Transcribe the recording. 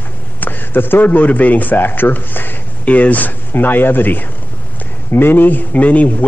The third motivating factor is naivety. Many, many